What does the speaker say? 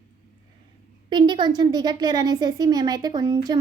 పిండి కొంచెం దిగట్లేరు అనేసి మేమైతే కొంచెం.